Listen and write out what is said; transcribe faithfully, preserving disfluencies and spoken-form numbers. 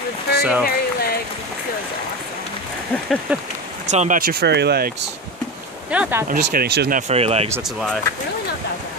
With furry, So- hairy legs, it just feels awesome. Tell them about your furry legs. They're not that bad. I'm just kidding. She doesn't have furry legs. That's a lie. They're really not that bad.